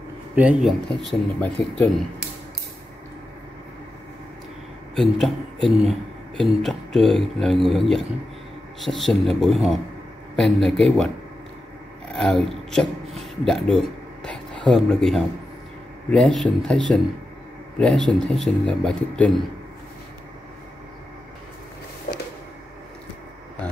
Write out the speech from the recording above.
Presentation là bài thuyết trình. Instructor là người hướng dẫn. Session là buổi họp. Plan là kế hoạch. Achieved đạt được. Term là kỳ học. Presentation là bài thuyết trình.